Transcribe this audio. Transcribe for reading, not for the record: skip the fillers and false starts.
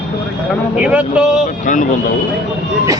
ಇವತ್ತು ಕಂಡು ಬಂದವು.